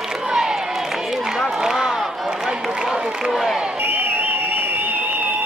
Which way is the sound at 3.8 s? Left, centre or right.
Right.